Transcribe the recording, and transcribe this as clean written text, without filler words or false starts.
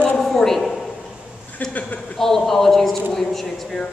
140. All apologies to William Shakespeare.